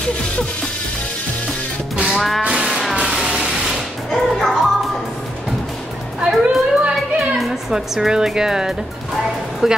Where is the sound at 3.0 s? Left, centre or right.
Centre.